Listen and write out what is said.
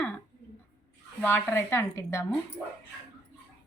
Water అయితే అంటిద్దాము.